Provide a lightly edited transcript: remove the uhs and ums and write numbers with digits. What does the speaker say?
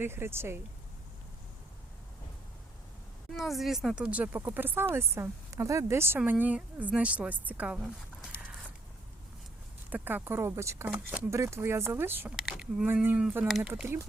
Речей. Ну, звісно, тут вже покоперсалися, але дещо мені знайшлось цікаве. Така коробочка. Бритву я залишу, мені вона не потрібна.